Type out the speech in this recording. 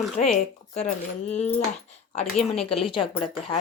ಕುಕ್ಕರಲ್ಲಿ ಎಲ್ಲ ಅಡುಗೆ ಮನೆ ಗಲೀಜಾಗ್ಬಿಡತ್ತೆ.